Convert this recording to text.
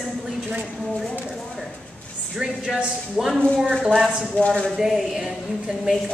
Simply drink more water. Drink just one more glass of water a day and you can make